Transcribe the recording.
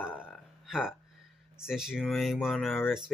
Ha. Since you ain't wanna respect.